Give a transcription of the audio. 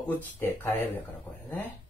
うちて帰るやからこれね。